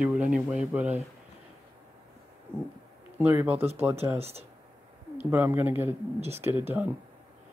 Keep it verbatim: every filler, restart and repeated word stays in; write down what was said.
Do it anyway, but I leery about this blood test, but I'm gonna get it, just get it done.